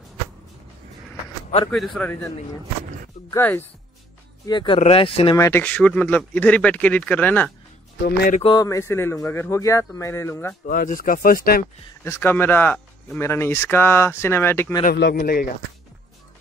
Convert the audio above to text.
और कोई दूसरा रीज़न नहीं है। तो गाइस ये कर रहा है सिनेमैटिक शूट, मतलब इधर ही बैठ के एडिट कर रहा है ना, तो मेरे को मैं इसे ले लूँगा, अगर हो गया तो मैं ले लूँगा। तो आज इसका फर्स्ट टाइम इसका मेरा नहीं इसका सिनेमैटिक मेरा व्लॉग में लगेगा।